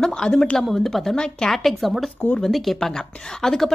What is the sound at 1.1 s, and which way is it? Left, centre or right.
Speech, centre.